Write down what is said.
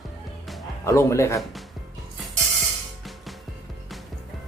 เอาลงไปเลยครับ